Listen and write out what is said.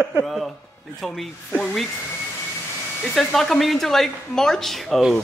Bro, they told me 4 weeks. It says not coming until like March. Oh.